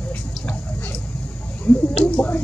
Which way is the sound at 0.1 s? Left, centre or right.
Left.